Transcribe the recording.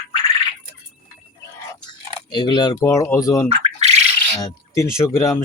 এগুলার গড় ওজন 300 গ্রাম।